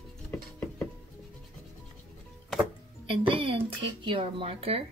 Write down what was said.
And then take your marker.